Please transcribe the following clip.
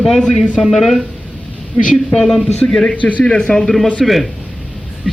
Bazı insanlara IŞİD bağlantısı gerekçesiyle saldırması ve